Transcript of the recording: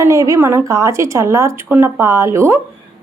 అనేవి మనం కాచి చల్లార్చుకున్న పాలు.